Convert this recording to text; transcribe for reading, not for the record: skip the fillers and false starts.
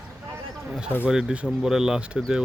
আশা করি ডিসেম্বরের লাস্টে দিয়ে।